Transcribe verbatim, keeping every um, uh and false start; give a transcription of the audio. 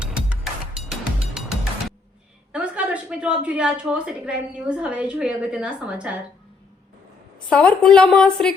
નમસ્કાર દર્શક મિત્રો, આપ જોઈ રહ્યા છો city crime news. હવે જોઈએ અગત્યના સમાચાર. સાવરકુંડલામાં શ્રી.